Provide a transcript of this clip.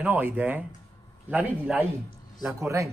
Solenoide? La vedi la I? La corrente?